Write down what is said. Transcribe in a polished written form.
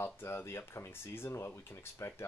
The upcoming season, what we can expect.